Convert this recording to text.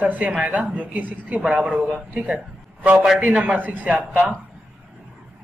Same आएगा जो कि 6 के बराबर होगा, ठीक है। प्रॉपर्टी नंबर 6 है आपका।